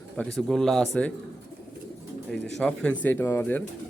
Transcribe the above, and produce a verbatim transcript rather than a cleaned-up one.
বা কিছু গোল্লা আছে। এই যে সব ফেন্সি আইটেম আমাদের।